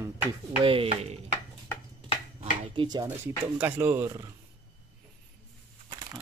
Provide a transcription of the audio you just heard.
Giveaway. Nah, iki jek ana situk engkas, Lur.